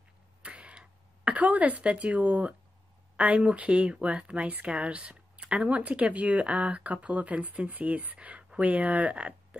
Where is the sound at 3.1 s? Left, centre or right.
Right.